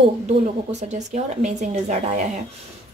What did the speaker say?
दो लोगों को सजेस्ट किया और अमेजिंग रिजल्ट आया है।